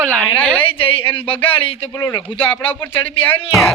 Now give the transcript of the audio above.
લારીને લઈ જઈ અને બગાડી તો પેલો રઘુ તો આપણા ઉપર ચડી બેહે ને યાર.